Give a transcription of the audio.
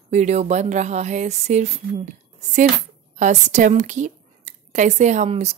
Video बन रहा है सिर्फ स्टेम की, कैसे हम इस।